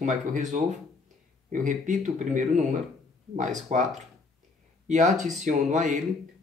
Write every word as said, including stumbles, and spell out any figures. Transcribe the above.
Como é que eu resolvo? Eu repito o primeiro número, mais quatro, e adiciono a ele